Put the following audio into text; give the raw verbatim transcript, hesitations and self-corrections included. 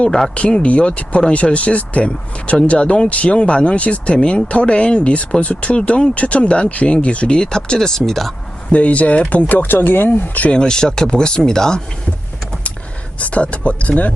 Locking Rear Differential 시스템, 전자동 지형 반응 시스템인 Terrain Response 투 등 최첨단 주행 기술이 탑재됐습니다. 네, 이제 본격적인 주행을 시작해 보겠습니다. 스타트 버튼을.